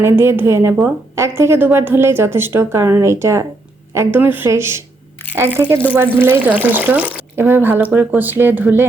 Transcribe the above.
দিয়ে ধুয়ে নেব। 1 থেকে 2 বার ধুলেই যথেষ্ট, কারণ এটা একদমই ফ্রেশ। 1 থেকে 2 বার ধুলেই যথেষ্ট। এভাবে ভালো করে কচলিয়ে ধুলে।